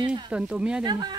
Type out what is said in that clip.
นี่ต้นตัวเมียเดี๋ยวนี้